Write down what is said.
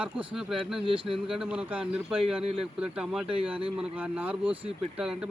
కోసమే ప్రయత్నం చేసిన. ఎందుకంటే మనకు ఆ మిరపకాయ కానీ లేకపోతే టమాటా కానీ మనకు ఆ నారు పోసి పెట్టాలంటే.